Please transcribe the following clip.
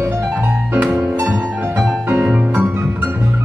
(no speech)